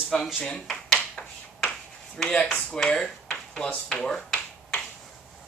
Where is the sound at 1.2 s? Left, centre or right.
Centre.